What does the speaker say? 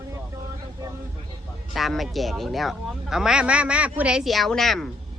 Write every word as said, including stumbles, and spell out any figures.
ตามมาแจกอีกแล้ว เอามามามาผู้ใดสิเอาน้ำ